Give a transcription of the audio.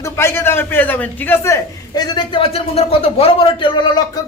পাইকারি দামে পেয়ে যাবেন, ঠিক আছে? এই যে দেখতে পাচ্ছেন বন্ধুরা, কত বড় বড় টেলওয়ালা লক্ষ্য।